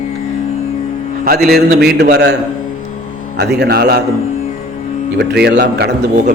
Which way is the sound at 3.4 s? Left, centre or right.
Right.